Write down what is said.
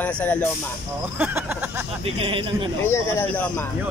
Sa La Loma. Oo. Bigay ng ano. Yan sa La Loma.